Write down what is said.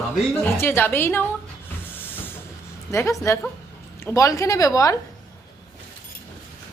নিচে যাবেই না ও। দেখো দেখো, বল খেয়ে নেবে বল।